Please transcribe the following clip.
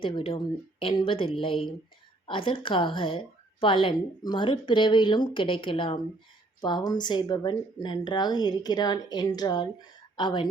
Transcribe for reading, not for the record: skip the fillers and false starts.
விடும் என்பதில்லை. அதற்காக பலன் மறுபிறவியிலும் கிடைக்கலாம். பாவம் செய்பவன் நன்றாக இருக்கிறான் என்றால் அவன்.